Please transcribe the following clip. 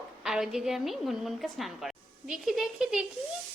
আর ওইদিকে আমি গুনগুনকে স্নান করা। দেখি দেখি দেখি।